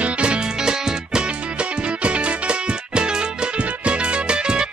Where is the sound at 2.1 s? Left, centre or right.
Right.